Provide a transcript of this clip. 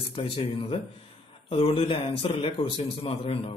Display ചെയ്യുന്നത്. അതുകൊണ്ട് ഇതിൽ ആൻസർ ഇല്ല, ക്വസ്റ്റ്യൻസ് മാത്രമേ ഉണ്ടാവൂ.